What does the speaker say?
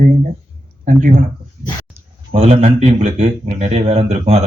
நன்றி, வணக்கம். முதல்ல நன்றி உங்களுக்கு. உங்களுக்கு நிறைய வேலை இருந்திருக்கும். அதை.